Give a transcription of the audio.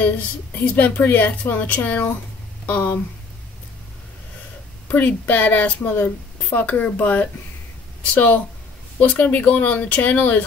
He's been pretty active on the channel. Pretty badass motherfucker, but so what's going to be going on the channel is